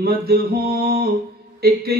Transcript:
हो एक।